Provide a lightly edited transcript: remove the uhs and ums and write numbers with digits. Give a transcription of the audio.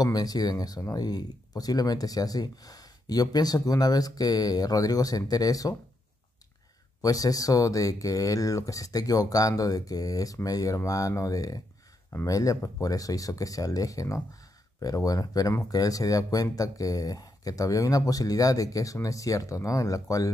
Convencido en eso, ¿no? Y posiblemente sea así. Y yo pienso que una vez que Rodrigo se entere eso, pues eso de que él lo que se está equivocando, de que es medio hermano de Amelia, pues por eso hizo que se aleje, ¿no? Pero bueno, esperemos que él se dé cuenta que todavía hay una posibilidad de que eso no es cierto, ¿no? En la cual